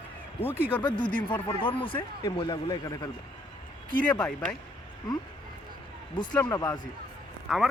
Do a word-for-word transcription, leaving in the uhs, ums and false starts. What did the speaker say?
ও কি করবে, দুদিন পর পর ঘর মুছে এই ময়লাগুলো এখানে ফেলবে। কি রে ভাই ভাই, হুম বুঝলাম না বাজি। আমার।